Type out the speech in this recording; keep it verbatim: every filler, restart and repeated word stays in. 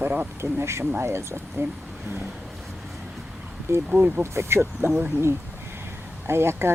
Коробки наше має за тим. І бульбу печуть на вогні. А я кажу,